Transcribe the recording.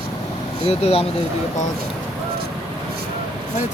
এগুলো তো আমাদের এদিকে পাওয়া যায়। মানে।